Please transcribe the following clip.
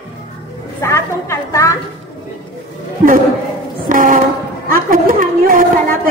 Sa atong kanta. So, ako gihangyo sa nato.